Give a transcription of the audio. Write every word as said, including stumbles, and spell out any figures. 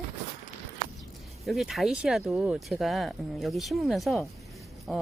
여기 다이시아도 제가 음, 여기 심으면서.